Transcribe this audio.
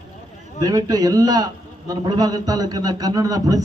ದಯವಿಟ್ಟು ಎಲ್ಲ ನನ್ನ ಮುಳಬಾಗಿಲು ತಾಲೂಕನ್ನ ಕನ್ನಡನ.